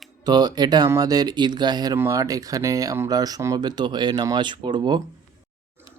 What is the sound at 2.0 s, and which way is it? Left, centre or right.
Speech, right.